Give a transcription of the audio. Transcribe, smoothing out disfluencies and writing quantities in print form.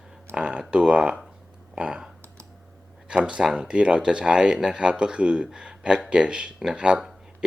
ตัว คำสั่งที่เราจะใช้นะครับก็คือ package นะครับ